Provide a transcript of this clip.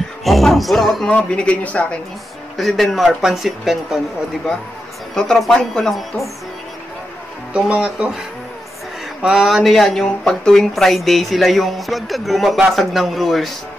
O, parang burakot mga binigay nyo sa akin eh. Kasi Denmar, Pansit Canton. O, di ba? Totropahin ko lang to. Itong mga to. Mga ano yan, yung pagtuwing Friday, sila yung bumabasag ng rules.